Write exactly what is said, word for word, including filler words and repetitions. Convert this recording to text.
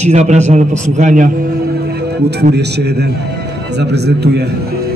Zapraszam do posłuchania. Utwór jeszcze jeden zaprezentuję.